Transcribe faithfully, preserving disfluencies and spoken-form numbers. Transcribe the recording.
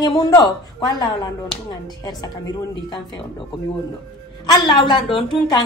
E mum ɗo ko Allah lanɗo on tun andi hersa ka mi rondi kan fe on ɗo komi woni ɗo. Allah lanɗo on tun kan.